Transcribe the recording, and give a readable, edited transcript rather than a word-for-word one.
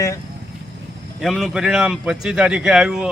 એમનું પરિણામ 25 તારીખે આવ્યું.